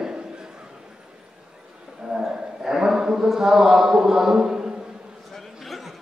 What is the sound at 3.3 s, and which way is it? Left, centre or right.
A man's voice, centre.